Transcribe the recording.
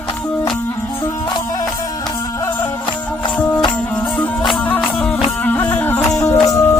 (no speech)